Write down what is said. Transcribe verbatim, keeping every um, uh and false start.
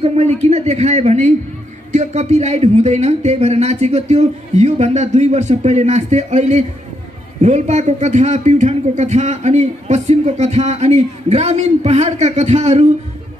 मैले किन देखाएँ भने त्यो कपिराइट हुँदैन, त्यही भएर नाचेको। त्यो योभन्दा दुई वर्ष पहिले नाच्थेँ। अहिले रोल्पाको कथा, प्युठानको कथा अनि पश्चिमको कथा अनि ग्रामीण पहाडका कथाहरू।